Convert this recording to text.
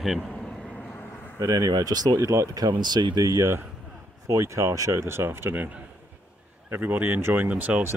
Him. But anyway, I just thought you'd like to come and see the Fowey car show this afternoon. Everybody enjoying themselves.